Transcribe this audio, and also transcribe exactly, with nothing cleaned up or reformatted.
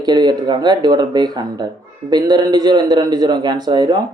கேள்வி கேட்டிருக்காங்க. Divided by hundred. இப்போ இந்த ரெண்டு ஜீரோ, இந்த ரெண்டு ஜீரோ கேன்சல் ஆயிரும்.